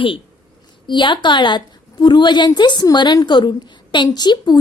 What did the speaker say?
या काळात पूर्वजांचे स्मरण करून त्यांची पूजा.